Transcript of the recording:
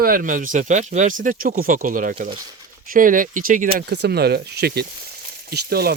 Vermez bu sefer. Verse de çok ufak olur arkadaşlar. Şöyle içe giden kısımları şu şekil. İçte olan.